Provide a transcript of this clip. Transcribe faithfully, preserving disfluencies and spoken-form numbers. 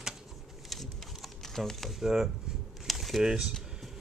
Comes like that. Case.